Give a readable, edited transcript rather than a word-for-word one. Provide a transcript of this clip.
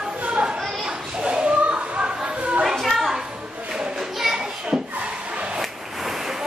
Начало. Нет еще.